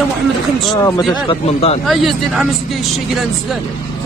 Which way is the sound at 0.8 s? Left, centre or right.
Centre.